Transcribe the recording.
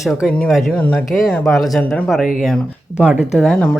ഒക്കെ ഇനി വരും എന്നൊക്കെ ബാലചന്ദ്രൻ പറയുകയാണ്. അപ്പോൾ അടുത്തതായി നമ്മുടെ